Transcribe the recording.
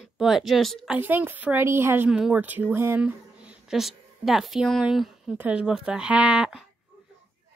But just, I think Freddy has more to him. Just that feeling, because with the hat.